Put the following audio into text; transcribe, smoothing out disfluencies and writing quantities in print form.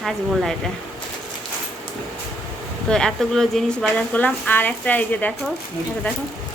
হাজমোলা এটা। তো এতগুলো জিনিস বাজার করলাম। আর একটা এই যে দেখো, দেখো।